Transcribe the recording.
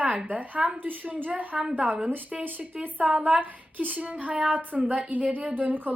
Hem düşünce hem davranış değişikliği sağlar. Kişinin hayatında ileriye dönük